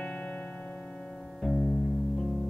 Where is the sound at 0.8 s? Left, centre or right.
Centre.